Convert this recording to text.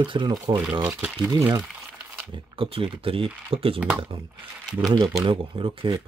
틀어놓고 이렇게 비비면 껍질들이 벗겨집니다. 그럼 물 흘려 보내고 이렇게.